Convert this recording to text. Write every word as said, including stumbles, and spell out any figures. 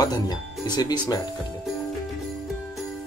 धनिया, इसे भी इसमें ऐड कर लेते हैं।